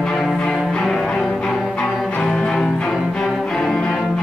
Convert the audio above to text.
(no speech)